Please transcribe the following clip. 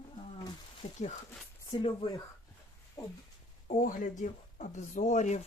Таких цільових оглядів, обзорів.